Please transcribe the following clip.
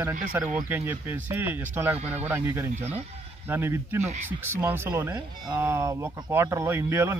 అంటే సరే ఓకే అని చెప్పేసి ఇష్టం లేకపోయినా కూడా అంగీకరించాను. దాన్ని విత్ ఇన్ 6 మంత్స్లోనే ఒక క్వార్టర్లో ఇండియాలో.